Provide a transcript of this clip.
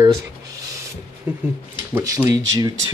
Which leads you to